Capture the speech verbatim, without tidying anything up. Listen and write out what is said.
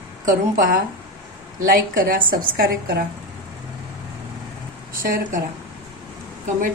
करून पहा, लाईक करा, सबस्क्राईब करा, शेअर करा, कमेंट.